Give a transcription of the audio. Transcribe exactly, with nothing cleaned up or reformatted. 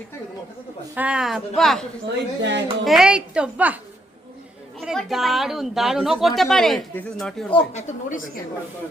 হ্যাঁ, বাহ, এই তো, বাহ, আরে দারুণ দারুণ, ও করতে পারে। This is not your ও, এত নড়িস কেন?